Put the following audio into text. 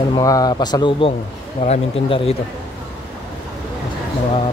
Mga pasalubong, maraming tinda rito. Mga